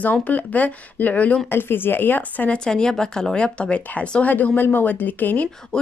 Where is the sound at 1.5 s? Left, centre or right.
Left.